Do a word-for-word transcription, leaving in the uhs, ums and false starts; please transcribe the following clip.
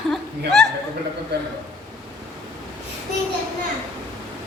మీ అమ్మ బిల్డప్ ఇస్తాను. నేను చెప్పిన.